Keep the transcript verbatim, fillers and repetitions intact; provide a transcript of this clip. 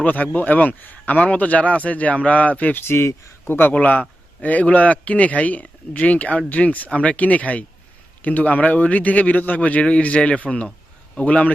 থাকবো। এবং আমার মতো যারা আছে যে আমরা পেপসি, কোকা কোলা এগুলা কিনে খাই, ড্রিঙ্ক ড্রিঙ্কস আমরা কিনে খাই, কিন্তু আমরা ওই থেকে বিরত থাকবো যে ইসরায়েলের পণ্য ওগুলো আমরা।